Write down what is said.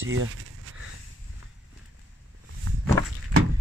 Here.